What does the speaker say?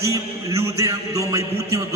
Люди до майбутнього.